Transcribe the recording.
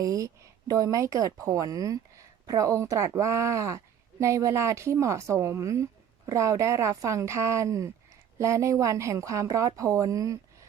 โดยไม่เกิดผล พระองค์ตรัสว่า ในเวลาที่เหมาะสม เราได้รับฟังท่าน และในวันแห่งความรอดพ้น